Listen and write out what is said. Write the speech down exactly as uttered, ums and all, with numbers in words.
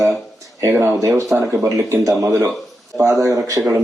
ಹೇಗೆ ನಾವು ದೇವಸ್ಥಾನಕ್ಕೆ ಬರ್ಲಿಕ್ಕಿಂತ ಮೊದಲು ಪಾದರಕ್ಷೆಗಳನ್ನು.